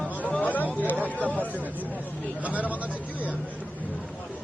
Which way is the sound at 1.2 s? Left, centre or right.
Left.